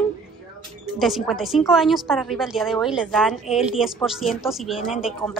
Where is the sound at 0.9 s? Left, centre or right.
Centre.